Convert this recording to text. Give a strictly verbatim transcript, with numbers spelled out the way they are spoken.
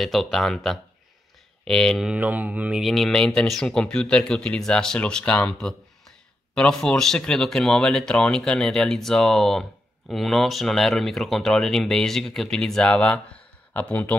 Z ottanta e non mi viene in mente nessun computer che utilizzasse lo SCAMP, però forse credo che Nuova Elettronica ne realizzò uno, se non erro il microcontroller in BASIC, che utilizzava appunto.